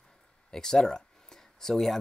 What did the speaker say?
etc. So we have